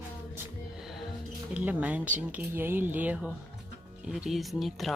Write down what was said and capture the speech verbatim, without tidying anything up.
І для меншеньких є, і Лего, і різні.